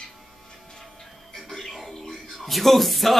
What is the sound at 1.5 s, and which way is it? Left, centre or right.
Music, centre.